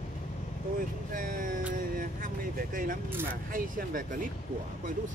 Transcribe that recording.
Tôi cũng sẽ ham mê về cây lắm, nhưng mà hay xem về clip của quay đỗ.